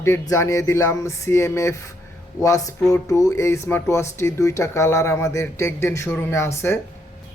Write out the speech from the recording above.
Update জানিয়ে দিলাম CMF watch pro 2 এই স্মার্ট ওয়াচটি দুইটা কালার আমাদের টেকডেন শোরুমে আছে।